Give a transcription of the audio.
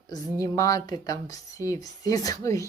Знімати там всі свої.